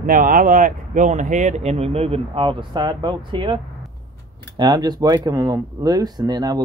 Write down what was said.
Now I like going ahead and removing all the side bolts here. And I'm just breaking them loose, and then I will